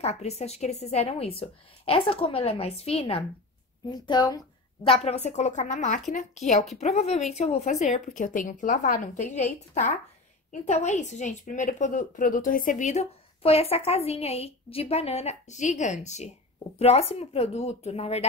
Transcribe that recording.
Por isso acho que eles fizeram isso. Essa, como ela é mais fina, então dá pra você colocar na máquina, que é o que provavelmente eu vou fazer, porque eu tenho que lavar, não tem jeito, tá? Então é isso, gente. Primeiro produto recebido foi essa casinha aí de banana gigante. O próximo produto, na verdade,